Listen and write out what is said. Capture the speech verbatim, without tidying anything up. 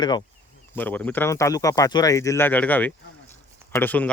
जळगाव, बरोबर. मित्रांनो, तालुका पाचोरा आहे, जिल्हा जळगाव आहे. हडसून.